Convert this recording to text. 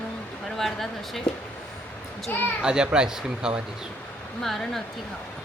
પરવાર્તા થશે, જોઈએ. આજે આપણે આઈસ્ક્રીમ ખાવા જઈશું. મારે નથી ખાવું.